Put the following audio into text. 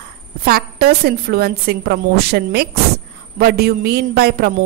Factors influencing promotion mix. What do you mean by promotion?